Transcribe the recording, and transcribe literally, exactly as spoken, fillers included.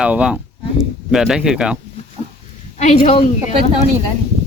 ก่าบ้าง แบบได้คือเก่า ไอ้ทง ก็เป็นเท่านี้แล้วนี่